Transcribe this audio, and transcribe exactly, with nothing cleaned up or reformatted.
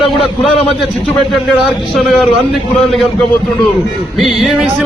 కూడా కులాల మధ్య చిచ్చు పెట్టట్లేడు are Krishna గారు. అన్ని కులాల్ని కలుపుకోబోతుండు. మీ ఈవీసీ.